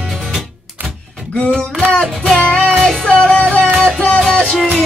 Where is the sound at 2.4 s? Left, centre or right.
Left.